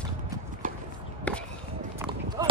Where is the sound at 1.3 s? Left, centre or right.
Centre.